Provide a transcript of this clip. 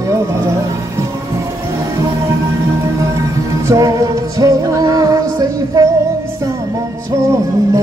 逐草四方，沙漠蒼。